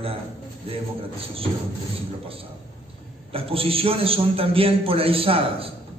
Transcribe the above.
De democratización del siglo pasado. Las posiciones son también polarizadas.